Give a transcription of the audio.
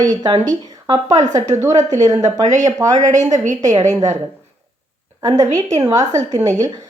தாண்டி அப்பால் சற்று தூரத்தில் இருந்த பழைய பாழடைந்த வீட்டை அடைந்தார்கள். அந்த வீட்டின் வாசல் திண்ணையில்